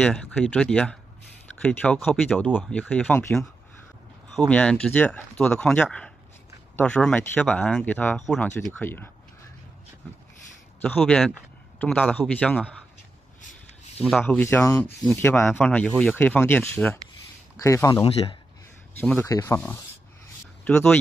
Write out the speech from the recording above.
可以折叠，可以调靠背角度，也可以放平。后面直接做的框架，到时候买铁板给它护上去就可以了。这后边这么大的后备箱啊，这么大后备箱用铁板放上以后，也可以放电池，可以放东西，什么都可以放啊。这个座椅。